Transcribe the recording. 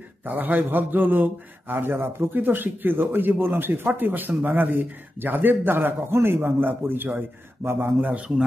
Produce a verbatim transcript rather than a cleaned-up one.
তারা হয় ভদ্রলোক। আর যারা প্রকৃত শিক্ষিত, ওই যে বললাম সেই ফর্টি পার্সেন্ট বাঙালি, যাদের দ্বারা কখনোই বাংলা পরিচয় বা বাংলার সুনাম।